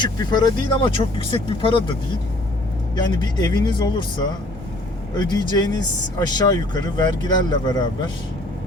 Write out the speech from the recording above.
Küçük bir para değil ama çok yüksek bir para da değil. Yani bir eviniz olursa ödeyeceğiniz aşağı yukarı vergilerle beraber.